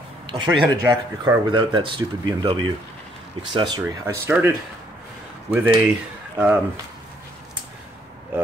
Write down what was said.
I'll show you how to jack up your car without that stupid BMW accessory. I started with a